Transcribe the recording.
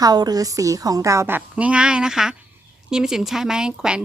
เพราฤาษีของเราแบบง่าย ๆนะคะ นี่แม่จิ๋มใช้ไม้แขวน